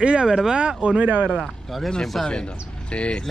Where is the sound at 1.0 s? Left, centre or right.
Right.